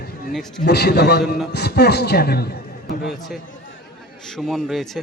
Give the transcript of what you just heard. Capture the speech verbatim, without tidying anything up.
Next Murshidabad জন্য sports channel. রয়েছে সুমন রয়েছে।